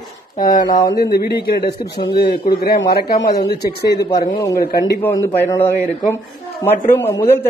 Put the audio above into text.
நான் வந்து இந்த வீடியோ கீழே டெஸ்கிரிப்ஷன் வந்து கொடுக்குறேன். மறக்காமல் அதை வந்து செக் செய்து பாருங்கள். உங்களுக்கு கண்டிப்பாக வந்து பயனுள்ளதாக இருக்கும். மற்றும் முதல்